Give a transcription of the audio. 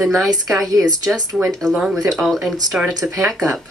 The nice guy he is just went along with it all and started to pack up.